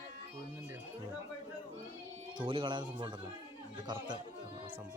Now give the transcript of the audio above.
ഉഴുന്നിന്റെ. തോല് കളയാത്ത സംഭവം ഉണ്ടല്ലോ, ആ കറുത്ത ആ സംഭവം.